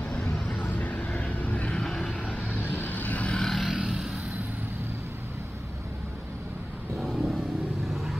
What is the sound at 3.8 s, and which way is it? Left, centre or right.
Vehicle, centre.